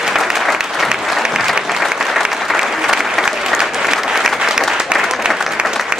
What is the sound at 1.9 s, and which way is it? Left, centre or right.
Applause, centre.